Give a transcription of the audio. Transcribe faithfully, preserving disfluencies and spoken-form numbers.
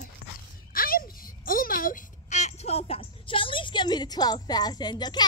I'm almost at twelve thousand. So at least get me to twelve thousand, okay?